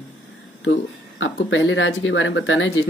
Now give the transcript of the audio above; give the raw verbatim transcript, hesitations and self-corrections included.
तो आपको पहले राज्य के बारे में बताना है जिसने।